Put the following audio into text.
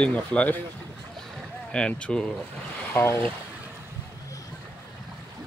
Of life and to how.